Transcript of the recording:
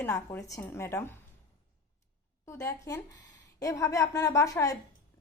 না করেছেন ম্যাডাম। তো দেখেন, এভাবে আপনারা বাসায়।